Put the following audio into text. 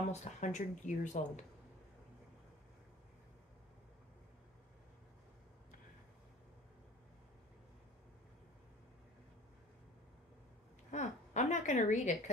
Almost 100 years old. Huh. I'm not going to read it.